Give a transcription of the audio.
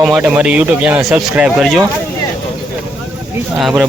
માટે મારી YouTube channel subscribe કરજો. આપણે.